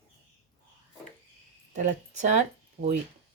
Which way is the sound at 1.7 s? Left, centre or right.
Right.